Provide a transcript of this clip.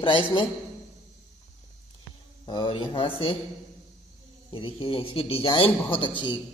Price में। और यहाँ से ये देखिए, इसकी डिज़ाइन बहुत अच्छी।